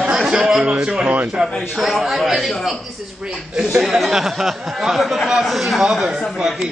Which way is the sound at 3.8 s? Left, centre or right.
Centre.